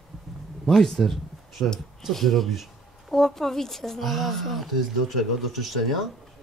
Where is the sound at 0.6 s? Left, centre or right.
Centre.